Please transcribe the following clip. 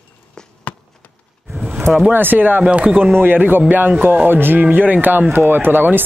Allora, buonasera, abbiamo qui con noi Enrico Bianco, oggi migliore in campo e protagonista.